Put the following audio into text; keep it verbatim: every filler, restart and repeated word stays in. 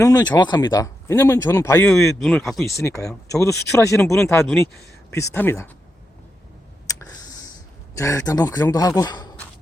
눈은 정확합니다. 왜냐면 저는 바이어의 눈을 갖고 있으니까요. 적어도 수출하시는 분은 다 눈이 비슷합니다. 자, 일단 뭐 그 정도 하고.